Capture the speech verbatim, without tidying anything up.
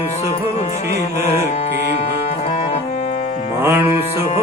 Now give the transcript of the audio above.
होशील केव्हा, माणूस.